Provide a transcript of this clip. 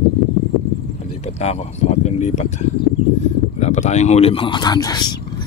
Lipat na ako, pangatlong lipat. Wala pa tayong huli mga ka-thunders.